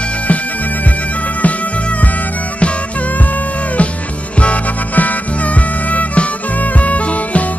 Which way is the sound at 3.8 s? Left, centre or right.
Left.